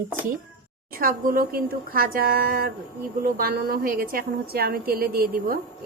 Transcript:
নিচ্ছি। সবগুলো কিন্তু খাজার ইগুলো বানানো হয়ে গেছে। এখন হচ্ছে আমি তেলে দিয়ে দিব।